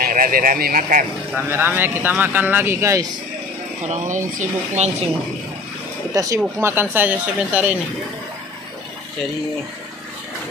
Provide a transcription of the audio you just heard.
Rame-rame makan. Rame-rame kita makan lagi guys. Orang lain sibuk mancing, kita sibuk makan saja sebentar ini. Jadi.